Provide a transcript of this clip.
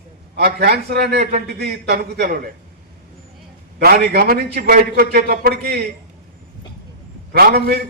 ఆ క్యాన్సర్ అనేటువంటిది తనకు తెలవలే. దాన్ని గమనించి బయటకు వచ్చేటప్పటికి ప్రాణం మీద.